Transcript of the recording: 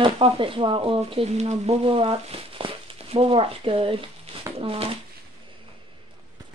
No profits while little kid, you know, bubble wrap. Bubble wrap's good. You know.